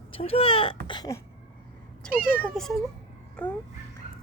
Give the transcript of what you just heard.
청청아! 청청이 거기 있었나? 응?